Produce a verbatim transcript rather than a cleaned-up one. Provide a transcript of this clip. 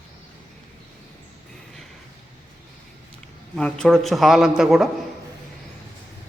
మనకు చూడొచ్చు హాల్ అంతా కూడా.